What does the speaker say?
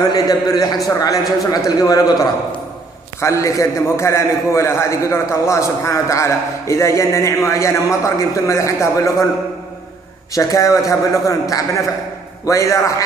اللي يدبر ذا سرق عليهم شمس ما تلقي ولا قطرة. خليك انت، مو كلامك ولا هذه قدرة الله سبحانه وتعالى. إذا جنة نعمة وأجانا مطر قمتم ذحين تهب لكم شكاوى وتهب لكم تعب نفع، وإذا راح.